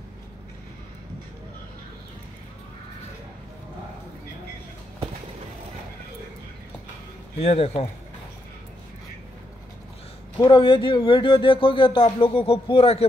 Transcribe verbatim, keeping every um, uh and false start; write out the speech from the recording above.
ये देखो, पूरा वीडियो देखोगे तो आप लोगों को पूरा के।